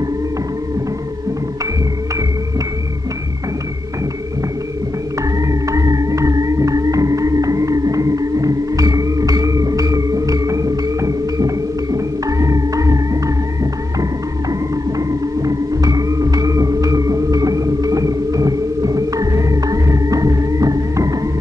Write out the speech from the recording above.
(no speech)